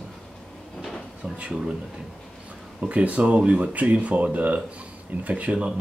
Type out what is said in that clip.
Some children, I think. Okay, so we will treat him for the infection, not.